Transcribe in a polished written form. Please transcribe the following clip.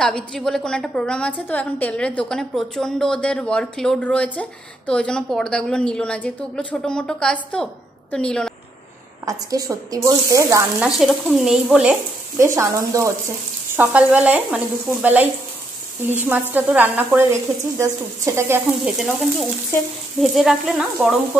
সাবিত্রী বলে কোনো একটা প্রোগ্রাম আছে, তো এখন টেলারের দোকানে প্রচণ্ড ওদের ওয়ার্কলোড রয়েছে, তো ওই জন্য পর্দাগুলো নিল না, যেহেতু ওগুলো ছোটো মোটো কাজ তো নিল না। আজকে সত্যি বলতে রান্না সেরকম নেই বলে বেশ আনন্দ হচ্ছে। সকালবেলায় মানে দুপুরবেলায় ইলিশ মাছটা তো রান্না করে রেখেছি, জাস্ট উচ্ছেটাকে এখন ভেজে নেবো, কিন্তু উচ্ছে ভেজে রাখলে না গরম।